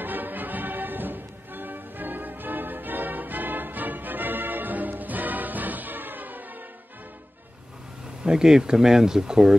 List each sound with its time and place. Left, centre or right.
0.0 s music: right
8.2 s speech: centre